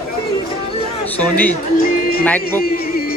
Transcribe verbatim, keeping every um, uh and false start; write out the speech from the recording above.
Sony MacBook.